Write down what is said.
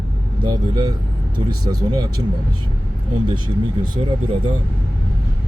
Daha böyle turist sezonu açılmamış. 15-20 gün sonra burada.